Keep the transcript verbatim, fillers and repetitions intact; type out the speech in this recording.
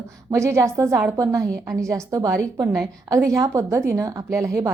म्हणजे जास्त जाड पण नाही आणि जास्त बारीक पण नाही, अगदी ह्या पद्धतीनं आपल्याला हे.